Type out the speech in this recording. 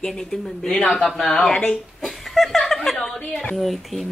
Giờ này tụi mình đi nào tập nào. Dạ đi. Người thì.